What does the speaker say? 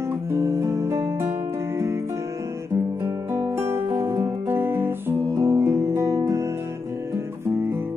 Dimenticherò tutti i suoi benefici.